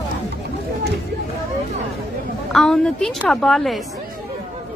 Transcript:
Անունդ ի՞նչ ա, բալես։